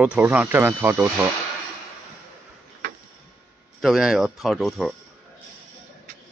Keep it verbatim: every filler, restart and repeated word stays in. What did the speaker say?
轴头上这边套轴头，这边也要套轴头。